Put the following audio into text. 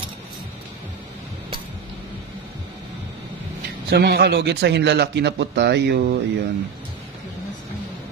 So mga kalugit, sa hinlalaki na po tayo. Ayun.